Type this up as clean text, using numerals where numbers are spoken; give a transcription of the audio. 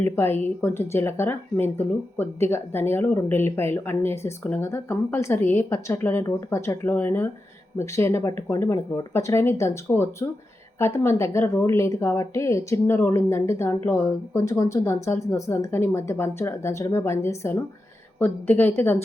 ఉల్లిపాయ, కొంచెం జీలకర్ర, మెంతులు, కొద్దిగా ధనియాలు, 2 ఎల్లిపాయలు అన్నీ వేసేసుకున్నాం కదా. కంపల్సరీ ఏ పచ్చట్లోనైనా, రోటి పచ్చట్లో అయినా మిక్సీ అయినా పట్టుకోండి. మనకు రోటి పచ్చడి అయినా దంచుకోవచ్చు. కాకపోతే మన దగ్గర రోలు లేదు కాబట్టి చిన్న రోలు ఉందండి, దాంట్లో కొంచెం కొంచెం దంచాల్సింది వస్తుంది. అందుకని ఈ మధ్య దంచడమే బంద్ చేస్తాను. కొద్దిగా అయితే.